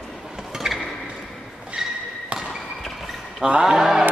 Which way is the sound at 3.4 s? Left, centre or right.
Right.